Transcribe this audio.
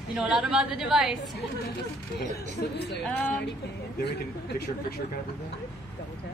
You know a lot about the device. Then we can picture in picture kind of thing.